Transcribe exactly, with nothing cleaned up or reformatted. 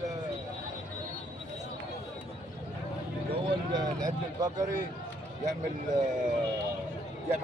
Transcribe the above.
اللي هو العجل البقري يعمل يعمل.